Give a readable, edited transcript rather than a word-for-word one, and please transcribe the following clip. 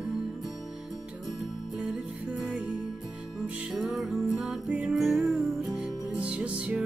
Don't let it fade. I'm sure I'm not being rude, but it's just your